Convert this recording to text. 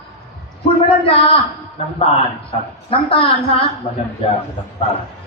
คุณมนัญญา น้ำตาลครับ น้ำตาลฮะ มานัญญาน้ำตาล